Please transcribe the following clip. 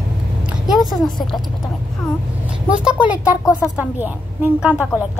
Y a veces no soy creativa también. Me gusta colectar cosas también. Me encanta colectar.